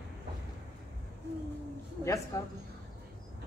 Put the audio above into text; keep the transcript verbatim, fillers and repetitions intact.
گیس کر۔